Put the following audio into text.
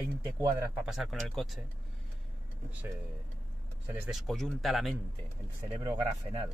20 cuadras para pasar con el coche, se les descoyunta la mente, el cerebro grafenado.